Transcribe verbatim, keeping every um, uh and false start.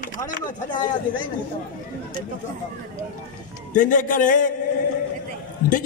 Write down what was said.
تنهنجي ڪري.